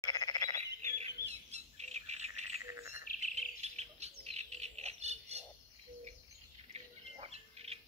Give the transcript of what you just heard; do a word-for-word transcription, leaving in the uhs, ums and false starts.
(no speech)